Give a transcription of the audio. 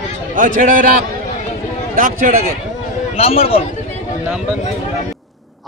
ওই ছেড়ে ডাক, ডাক ছেড়ে নাম্বার বল। নাম্বার নেই।